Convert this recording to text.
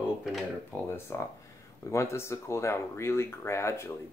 Open it or pull this off. We want this to cool down really gradually.